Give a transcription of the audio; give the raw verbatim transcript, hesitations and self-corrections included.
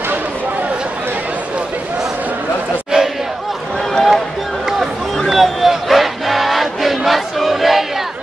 إحنا قد المسؤولية.